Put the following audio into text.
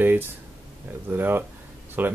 Dates, exit out. So let